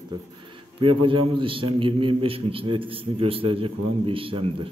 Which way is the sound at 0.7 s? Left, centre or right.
Right.